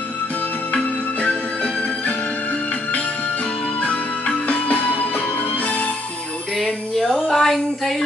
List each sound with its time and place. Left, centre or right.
1.2 s music: left
4.5 s music: left
6.5 s music: centre
7.2 s a sound: centre